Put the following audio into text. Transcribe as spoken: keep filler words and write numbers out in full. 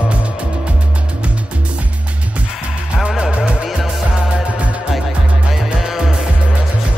I don't know, bro. Being outside, like I am now, like around some